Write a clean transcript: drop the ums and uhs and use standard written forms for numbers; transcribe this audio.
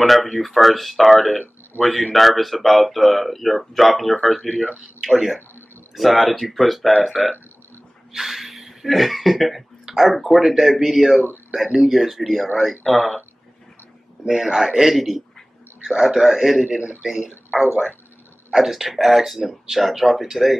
Whenever you first started, was you nervous about your dropping your first video? Oh, yeah. So how did you push past that? I recorded that video, that New Year's video, right? Uh-huh. And then I edited. So after I edited and things, I was like, I just kept asking them, should I drop it today?